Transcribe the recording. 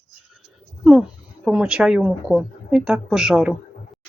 Ну, помочаю муку. І так пожару.